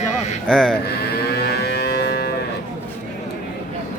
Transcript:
হ্যাঁ।